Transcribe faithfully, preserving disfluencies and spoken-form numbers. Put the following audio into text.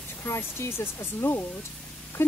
Christ Jesus as Lord.